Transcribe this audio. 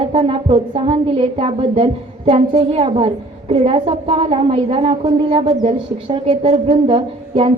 विद्यार्थ्यांना प्रोत्साहन दिले त्याबद्दल त्यांचेही आभार. क्रीडा सप्ताहाला मैदान आखून दिल्याबद्दल शिक्षकेतर वृंद.